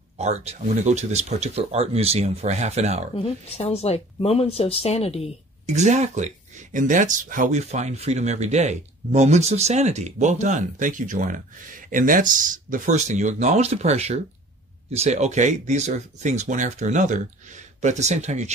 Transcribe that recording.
Art. I'm going to go to this particular art museum for a half an hour. Mm-hmm. Sounds like moments of sanity. Exactly. And that's how we find freedom every day. Moments of sanity. Well done. Thank you, Joanna. And that's the first thing. You acknowledge the pressure. You say, okay, these are things one after another. But at the same time, you